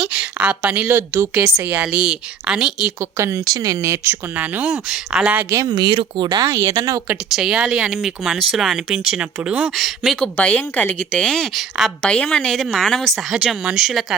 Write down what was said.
ఆ పనిలో దూకేసేయాలి అని ఈ కుక్క నుంచి నేను నేర్చుకున్నాను. అలాగే మీరు కూడా ఏదైనా ఒకటి చేయాలి అని మీకు మనసులో అనిపించినప్పుడు మీకు భయం కలిగితే, ఆ భయం అనేది మానవ సహజం, మనుషులకు.